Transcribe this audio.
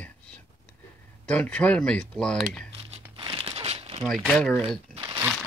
Don't try to make flag. My gutter, it